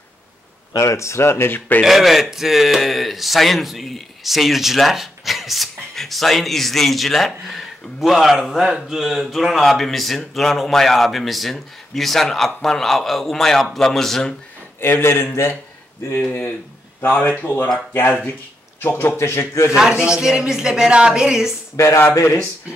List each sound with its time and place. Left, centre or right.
0.7 s speech: left
1.8 s a man's voice: centre
14.8 s a man's voice: left
16.2 s a man's voice: left
18.8 s speech: left
19.7 s speech: centre
21.7 s speech: left